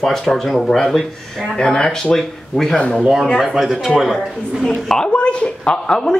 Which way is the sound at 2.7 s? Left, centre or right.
Left.